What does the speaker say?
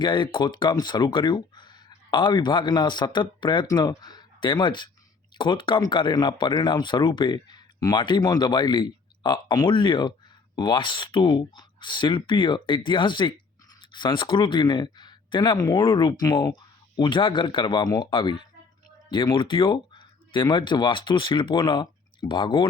જગ્યાએ ખોદકામ શરૂ કર્યું. આ વિભાગના સતત પ્રયત્ન તેમજ ખોદકામ કાર્યના પરિણામ સ્વરૂપે માટીમાં દબાયેલી આ અમૂલ્ય વાસ્તુ શિલ્પીય ઐતિહાસિક સંસ્કૃતિને તેના મૂળ રૂપમાં ઉજાગર કરવામાં આવી, જે મૂર્તિઓ તેમજ વાસ્તુશિલ્પોના ભાગો.